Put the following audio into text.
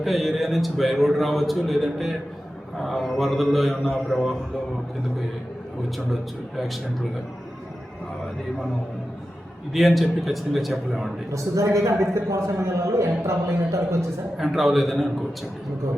Area నుంచి by road రావచ్చు, లేదంటే వరదల్లో ఏమన్నా ప్రవాహంలో కిందకి వచ్చి ఉండొచ్చు యాక్సిడెంటల్గా. అది మనం ఇది అని చెప్పి ఖచ్చితంగా చెప్పలేమండి. ప్రస్తుతానికి అయితే అంబేద్కర్ కోనసీమ జిల్లాలో ఎంటర్ అవ్వలేనట్టు అనుకోవచ్చు సార్. ఎంటర్ అవ్వలేదని అనుకోవచ్చు. అనుకోవచ్చు.